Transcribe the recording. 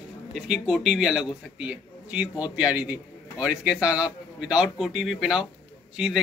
इसकी कोटी भी अलग हो सकती है। चीज़ बहुत प्यारी थी। और इसके साथ आप विदाउट कोटी भी पहनाओ, चीज़।